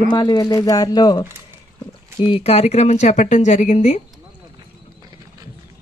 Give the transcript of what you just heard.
తిరుమల వెళ్ళే దారిలో ఈ కార్యక్రమం చేపట్టడం జరిగింది.